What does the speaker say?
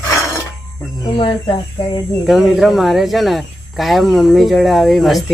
તો મિત્રો, મારે છે ને કાયમ મમ્મી જોડે આવી મસ્તી.